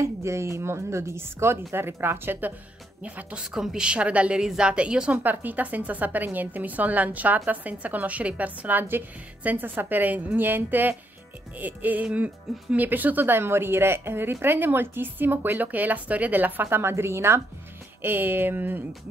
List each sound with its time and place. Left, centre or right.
0.0 s a woman's voice: right
3.0 s a woman's voice: right
3.5 s a woman's voice: centre
3.8 s a woman's voice: right
4.4 s a woman's voice: centre
5.2 s a woman's voice: right
16.9 s a woman's voice: right
18.0 s a woman's voice: right